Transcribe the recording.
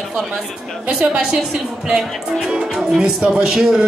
Performance. Monsieur Bachir, s'il vous plaît. Mr. Bashir.